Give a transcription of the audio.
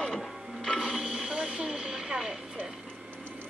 How do I change my character?